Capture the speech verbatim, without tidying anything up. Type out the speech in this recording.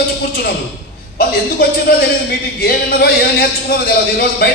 వచ్చి కూర్చున్నారు. వాళ్ళు ఎందుకు వచ్చిండ్రో తెలియదు, మీటింగ్ ఏం విన్నారో ఏం నేర్చుకున్నారో తెలియదు. ఈరోజు బయట.